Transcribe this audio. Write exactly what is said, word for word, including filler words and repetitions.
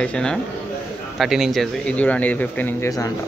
Thirteen inches. ఇది చూడండి, ఇది ఫిఫ్టీన్ ఇంచెస్ అంట.